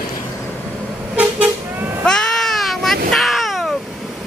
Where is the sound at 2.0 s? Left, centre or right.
Centre.